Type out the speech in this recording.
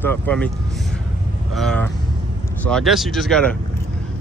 Up for me. So I guess you just gotta.